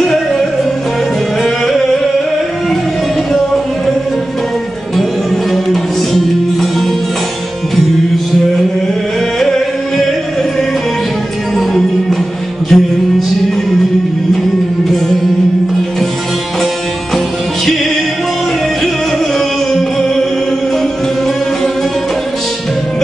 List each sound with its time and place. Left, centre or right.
0.0 s music: centre
4.9 s music: centre
9.4 s music: centre
11.5 s music: centre
19.3 s music: centre